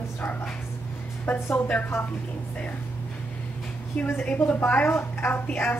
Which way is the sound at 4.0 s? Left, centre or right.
Left.